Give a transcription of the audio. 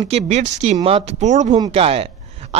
के बिट्स की महत्वपूर्ण भूमिका है।